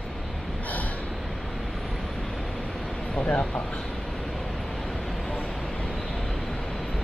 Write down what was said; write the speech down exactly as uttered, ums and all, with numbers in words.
これあかん。